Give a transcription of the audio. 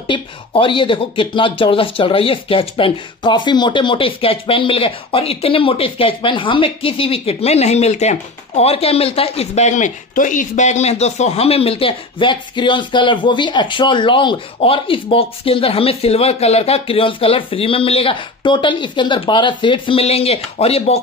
Tip. और ये देखो कितना जबरदस्त चल रहा है ये स्केच पेन, काफी मोटे मोटे स्केच पेन मिल गए और इतने मोटे स्केच पेन हमें किसी भी किट में नहीं मिलते हैं। और क्या मिलता है इस बैग में, तो इस बैग में दोस्तों हमें मिलते हैं wax crayons colour, वो भी एक्स्ट्रा लॉन्ग। और इस बॉक्स के अंदर हमें सिल्वर कलर का crayons colour free में मिलेगा। टोटल इसके अंदर 12 सेट्स मिलेंगे और ये बॉक्स।